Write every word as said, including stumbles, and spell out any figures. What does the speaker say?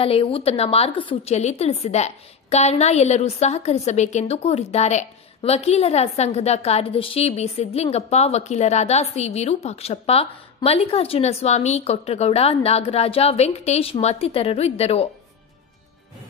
ನ್ಯಾಯಾಲಯವು ತನ್ನ ಮಾರ್ಗಸೂಚಿಯಲ್ಲಿ ತಿಳಿಸಿದೆ. ಕಾರಣ ಎಲ್ಲರೂ ಸಹಕರಿಸಬೇಕೆಂದು ಕೋರಿದ್ದಾರೆ. ವಕೀಲರ ಸಂಘದ ಕಾರ್ಯದರ್ಶಿ ಬಿ ಸಿದ್ದಲಿಂಗಪ್ಪ, ವಕೀಲರಾದ ಸಿ ವಿರೂಪಾಕ್ಷಪ್ಪ, ಮಲ್ಲಿಕಾರ್ಜುನ ಸ್ವಾಮಿ, ಕೊಟ್ರಗೌಡ, ನಾಗರಾಜ, ವೆಂಕಟೇಶ್ ಮತ್ತಿತರರು ಇದ್ದರು.